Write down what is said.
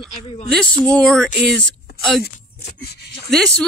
This war is a... This